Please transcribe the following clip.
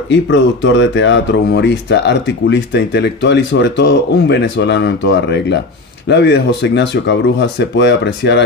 Y productor de teatro, humorista, articulista, intelectual y sobre todo un venezolano en toda regla. La vida de José Ignacio Cabrujas se puede apreciar